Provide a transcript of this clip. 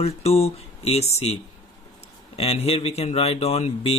To AC, and here we can write down B.